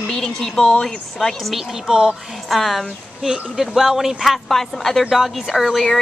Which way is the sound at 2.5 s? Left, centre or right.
Centre.